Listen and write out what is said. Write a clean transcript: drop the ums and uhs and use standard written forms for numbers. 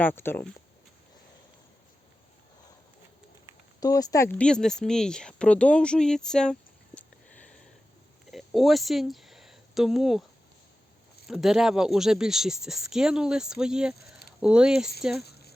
Трактором. То ось так бізнес мій продовжується. Осінь, тому дерева вже більшість скинули своє листя.